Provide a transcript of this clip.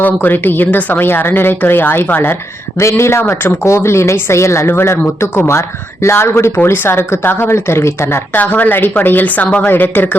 குறித்து இந்து சமய அறநிலைத்துறை ஆய்வாளர் வெண்ணிலா மற்றும் கோவில் இணை செயல் அலுவலர் முத்துக்குமார் லால்குடி போலீசாருக்கு தகவல் தெரிவித்தனர். தகவல் அடிப்படையில் சம்பவ இடத்திற்கு